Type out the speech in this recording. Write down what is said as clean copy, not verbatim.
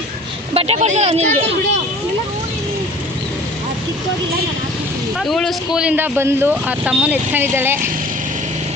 ಬಟ್ಟೆ ಕೊಡ್ತಾರ ನಿನಗೆ. ಇವಳು ಸ್ಕೂಲಿಂದ ಬಂದು ಆ ತಮ್ಮನ ಎತ್ಕೊಂಡಿದ್ದಾಳೆ.